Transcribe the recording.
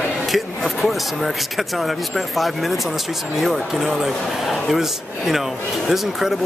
Kitten, of course, America's Got Talent. Have you spent 5 minutes on the streets of New York? You know, like, it was, you know, there's incredible.